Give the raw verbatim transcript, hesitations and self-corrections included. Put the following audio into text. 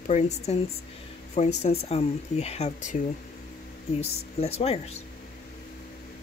For instance, for instance, um, you have to use less wires.